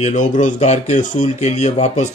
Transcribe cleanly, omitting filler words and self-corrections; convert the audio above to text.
ये लोग रोजगार के हुसूल के लिए वापस।